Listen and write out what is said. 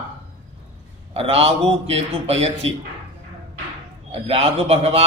ராகு கேது பயிற்சி. ராகு பகவான்.